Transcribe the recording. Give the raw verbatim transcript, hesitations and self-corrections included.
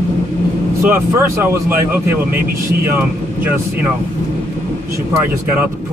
So at first I was like, okay, well maybe she um just, you know, she probably just got out the pool.